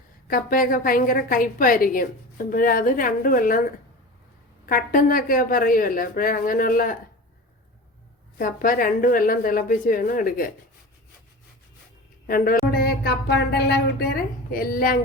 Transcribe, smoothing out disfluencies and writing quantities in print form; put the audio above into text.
കപ്പയൊക്കെ ഭയങ്കര കയ്പായിരിക്കും. അപ്പോഴത് രണ്ട് വെള്ളം കട്ടെന്നൊക്കെ പറയുമല്ലോ. അപ്പോഴങ്ങനെയുള്ള കപ്പ രണ്ട് വെള്ളം തിളപ്പിച്ച് വേണം എടുക്കാൻ. രണ്ട് വെള്ളം കൂടെ കപ്പ ഉണ്ടല്ലോ കൂട്ടുകാരെ, എല്ലാം.